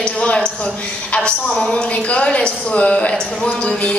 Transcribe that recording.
Devoir être absent à un moment de l'école, être loin de mes